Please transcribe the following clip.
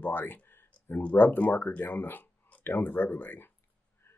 Body and rub the marker down the rubber leg.